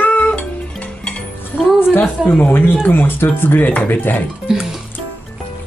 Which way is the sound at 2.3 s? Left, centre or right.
Left.